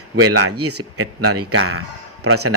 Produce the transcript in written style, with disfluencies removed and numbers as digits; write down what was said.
เวลา 21 นาฬิกาเพราะฉะนั้น